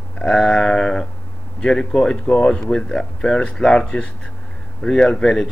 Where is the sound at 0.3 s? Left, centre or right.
Centre.